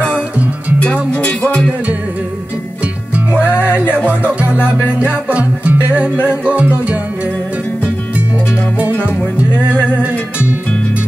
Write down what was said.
Kamuvalele mwenye wondo kala benyaba emengondo yange mona mona mwenye.